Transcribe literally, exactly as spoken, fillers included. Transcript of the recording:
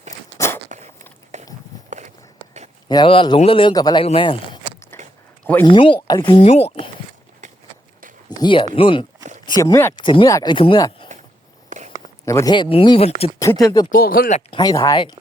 แล้วก็หลงระเริงกับอะไรรู้ไหม ว่ายุอะไรคือยุ เฮียนู่นเสียเมือกเสียเมือกอะไรคือเมือก ในประเทศมึงมีมันจุดที่เติบโตเขาหลักให้ท้าย